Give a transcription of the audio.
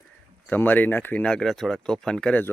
તમારી નાખવી નાગરા થોડાક તોફાન કરે.